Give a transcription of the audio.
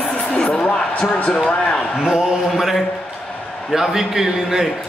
The Rock turns it around. Мога умре. Я вика или не.